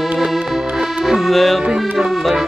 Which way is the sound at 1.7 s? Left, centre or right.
Centre.